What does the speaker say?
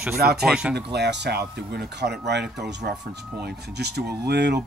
Without taking the glass out, we're going to cut it right at those reference points and just do a little